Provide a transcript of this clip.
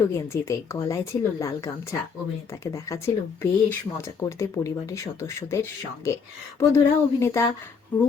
গেঞ্জিতে, গলায় ছিল লাল গামছা। অভিনেতাকে দেখাচ্ছিল বেশ মজা করতে পরিবারের সদস্যদের সঙ্গে। বন্ধুরা, অভিনেতা।